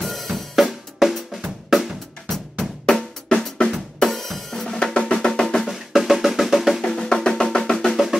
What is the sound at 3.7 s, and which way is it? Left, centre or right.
Drum, centre.